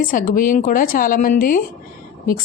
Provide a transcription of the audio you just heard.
సగ్గుబియ్యం కూడా చాలామంది.